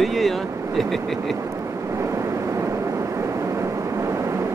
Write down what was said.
Payé, hein.